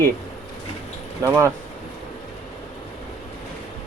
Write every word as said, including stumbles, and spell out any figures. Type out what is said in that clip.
নামাজ।